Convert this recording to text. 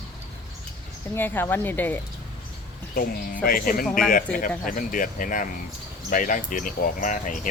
เป็นไงคะวันนี้ได้ ต้มไว้ให้มันเดือดนะครับ ให้มันเดือดให้น้ำใบล่างจืดนี่ออกมาให้เห็ด